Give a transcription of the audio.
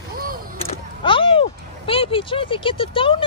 Oh, baby, try to get the donut.